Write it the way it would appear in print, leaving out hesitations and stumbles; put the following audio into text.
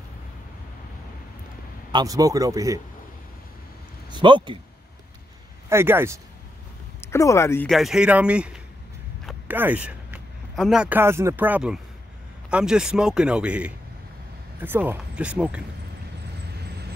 I'm smoking over here. Smoking. Hey guys, I know a lot of you guys hate on me. Guys, I'm not causing the problem. I'm just smoking over here. That's all. Just smoking.